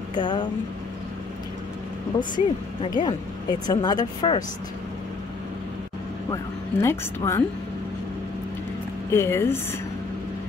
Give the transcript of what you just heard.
We'll see. Again, it's another first. Well, next one is